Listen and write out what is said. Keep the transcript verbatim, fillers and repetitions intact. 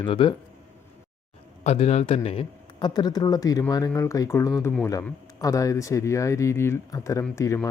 അതിനാൽ തന്നെ അത്തരത്തിലുള്ള തീരുമാനങ്ങൾ കൈക്കൊള്ളുന്നത് മൂലം, അതായത് ശരിയായ രീതിയിൽ അത്തരം തീരുമാനം.